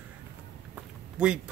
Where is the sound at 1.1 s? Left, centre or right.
Centre.